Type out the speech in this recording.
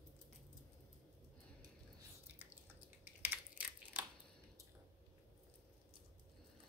(no speech)